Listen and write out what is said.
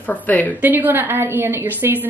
For food. Then you're going to add in your seasoning.